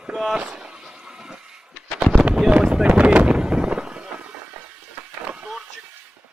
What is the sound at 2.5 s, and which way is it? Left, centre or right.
Boat, right.